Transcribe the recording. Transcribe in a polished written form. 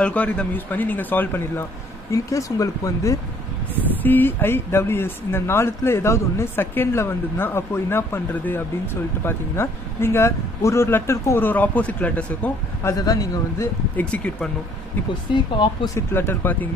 Algorithm use பண்ணி நீங்கள் solve பண்ணிடலாம். இன்கேஸ் உங்களுக்கு வந்து CIWS இந்த நாலுத்துல ஏதாவது ஒன்று செகண்டில் வந்ததுன்னா அப்போது என்ன பண்ணுறது அப்படின்னு சொல்லிட்டு பார்த்தீங்கன்னா, நீங்கள் ஒரு ஒரு லெட்டருக்கும் ஒரு ஒரு ஆப்போசிட் லெட்டர்ஸ் இருக்கும், அதை தான் நீங்கள் வந்து எக்ஸிக்யூட் பண்ணணும். இப்போ சிக்கு ஆப்போசிட் லெட்டர் பார்த்தீங்கன்னா